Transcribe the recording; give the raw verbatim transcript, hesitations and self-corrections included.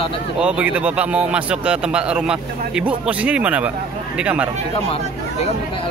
Oh, begitu Bapak mau masuk ke tempat rumah Ibu, posisinya di mana, Pak? Di kamar? Di kamar. Dia kan.